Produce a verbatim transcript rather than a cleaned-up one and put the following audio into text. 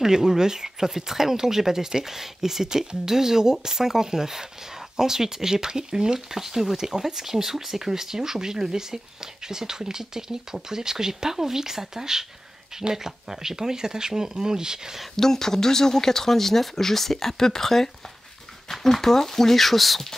Les Always, ça fait très longtemps que j'ai pas testé. Et c'était deux euros cinquante-neuf. Ensuite, j'ai pris une autre petite nouveauté. En fait, ce qui me saoule, c'est que le stylo, je suis obligée de le laisser. Je vais essayer de trouver une petite technique pour le poser parce que j'ai pas envie que ça tâche. Je vais le mettre là. Voilà, j'ai pas envie que ça tâche mon, mon lit. Donc, pour deux euros quatre-vingt-dix-neuf, je sais à peu près ou pas où les choses sont.